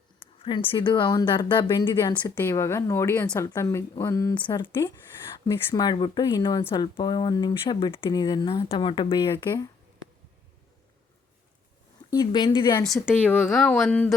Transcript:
Friends, ಇದು ಒಂದು ಅರ್ಧ ಬೆಂದಿದೆ ಅನಿಸುತ್ತೆ ಇವಾಗ. ನೋಡಿ, ಒಂದು ಸ್ವಲ್ಪ ಒಂದು ಸರ್ತಿ ಮಿಕ್ಸ್ ಮಾಡಿಬಿಟ್ಟು ಇನ್ನೂ ಒಂದು ಸ್ವಲ್ಪ ಒಂದು ನಿಮಿಷ ಬಿಡ್ತೀನಿ ಇದನ್ನು ಟೊಮೊಟೊ ಬೇಯೋಕ್ಕೆ. ಇದು ಬೆಂದಿದೆ ಅನಿಸುತ್ತೆ ಇವಾಗ. ಒಂದು.